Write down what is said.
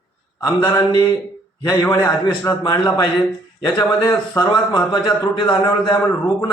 आमदारांनी ह्या हिवाळी अधिवेशनात मांडला पाहिजे. याच्यामध्ये सर्वात महत्त्वाच्या त्रुटी जाणवल्या, त्यामुळे रुग्ण.